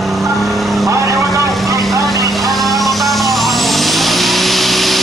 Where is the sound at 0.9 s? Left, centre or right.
Right.